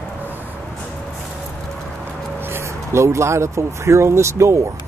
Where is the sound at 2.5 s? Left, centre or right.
Right.